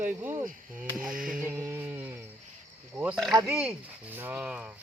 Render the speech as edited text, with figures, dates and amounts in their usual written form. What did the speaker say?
গোশ খাবি? না।